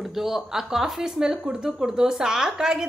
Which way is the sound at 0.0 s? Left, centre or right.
Centre.